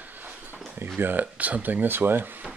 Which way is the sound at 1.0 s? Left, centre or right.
Right.